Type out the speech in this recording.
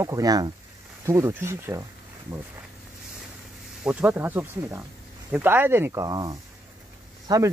놓고 그냥 두고도 주십시오. 뭐 고추밭은 할 수 없습니다. 계속 따야 되니까. 3일.